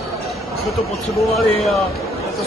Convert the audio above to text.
Jsme to potřebovali a je to.